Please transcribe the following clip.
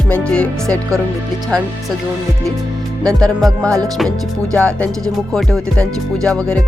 Set करून घेतली, छान सजवून घेतली. नंतर मग महालक्ष्म्यांची पूजा, त्यांचे जे मुखवटे होते त्यांची पूजा वगैरे.